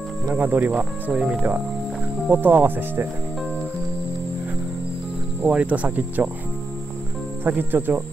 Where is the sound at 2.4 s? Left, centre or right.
Right.